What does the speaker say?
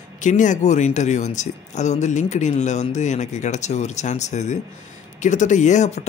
கென்யாவுக்கு ஒரு இன்டர்வியூ வந்துச்சு. அது வந்து லிங்க்டின்ல வந்து எனக்கு கிடச்ச ஒரு சான்ஸ். அது கிட்டத்தட்ட ஏகப்பட்ட.